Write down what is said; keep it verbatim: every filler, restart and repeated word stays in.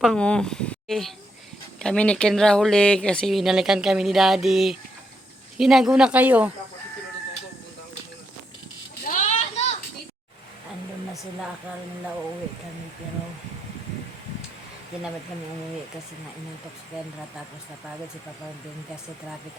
Pango. Eh, kami ni Kendra huli kasi binalikan kami ni Daddy. Ginago na kayo. Andun na sila, akala nila uuwi kami pero tinamad kami umuwi kasi nga inantok si Kendra tapos napagod si Papa Bin kasi traffic.